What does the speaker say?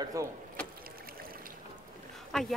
Ah,